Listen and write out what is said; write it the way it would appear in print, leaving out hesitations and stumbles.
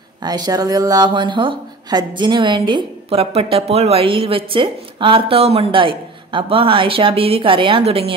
ആയിഷ റളിയല്ലാഹു അൻഹു ഹജ്ജിന് വേണ്ടി പുറപ്പെട്ടപ്പോൾ വഴിയിൽ വെച്ച് ആർത്തവമുണ്ടായി. അപ്പോൾ ആയിഷ ബീവി കരയാൻ തുടങ്ങി.